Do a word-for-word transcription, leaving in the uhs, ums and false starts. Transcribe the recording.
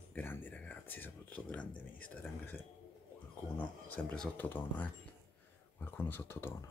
Grandi ragazzi, soprattutto grande mister, anche se qualcuno sempre sottotono, eh. Qualcuno sottotono.